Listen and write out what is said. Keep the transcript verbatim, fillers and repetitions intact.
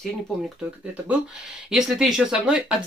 Я не помню, кто это был. Если ты еще со мной,